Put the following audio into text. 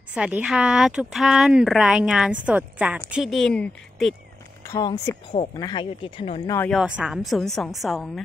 สวัสดีค่ะทุกท่านรายงานสดจากที่ดินติดคลอง 16 นะคะ อยู่ติดถนนนย3022 นะ